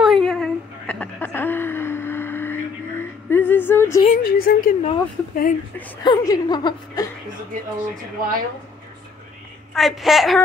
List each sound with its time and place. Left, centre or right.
0.0 s a sound: centre
4.1 s a woman's voice: left
6.0 s a woman's voice: centre
7.5 s speech: right
9.8 s a woman's voice: centre